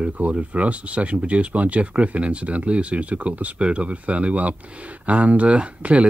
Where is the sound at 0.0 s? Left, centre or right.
Right.